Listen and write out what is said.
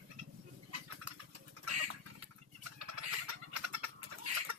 (no speech)